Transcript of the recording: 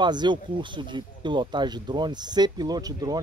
Fazer o curso de pilotagem de drone, ser piloto de drone.